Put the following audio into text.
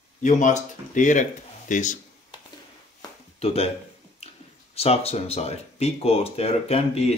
You must direct this to the suction side because there can be